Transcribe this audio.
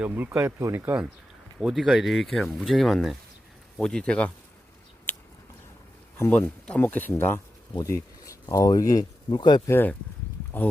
물가 옆에 오니까 오디가 이렇게 무지하게 많네. 오디 제가 한번 따먹겠습니다. 오디. 여기 물가 옆에.